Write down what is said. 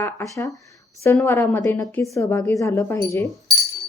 अशा सणवारामध्ये नक्कीच सहभागी झालं पाहिजे.